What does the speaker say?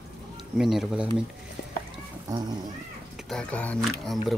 Amin ya rabbal alamin. Kita akan.